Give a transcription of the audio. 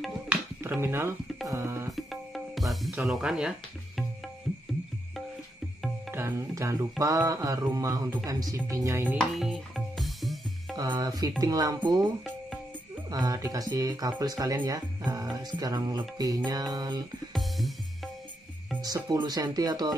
Terminal buat colokan ya. Dan jangan lupa rumah untuk MCB nya ini fitting lampu dikasih kabel sekalian ya, sekarang lebihnya 10 cm atau